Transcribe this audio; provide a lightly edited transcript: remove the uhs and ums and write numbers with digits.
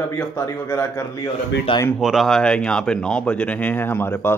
अभी अफ्तारी वगैरह कर ली और अभी टाइम हो रहा है यहाँ पे 9 बज रहे हैं। हमारे पास।